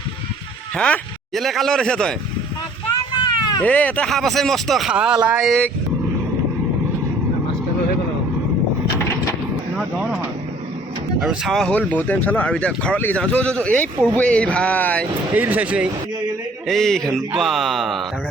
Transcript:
হা, এলে কালৰ আছে তই? এই এটা সাপ আছে মস্ত খালা এক। আৰু চাৱা হ'ল, বহুত টাইম চালোঁ আৰু এতিয়া ঘৰলৈকে যাওঁ। যো যো যো, এই পৰ্বই এই ভাই, এইটো চাইছোঁ, এইখন বা। তাৰপৰা।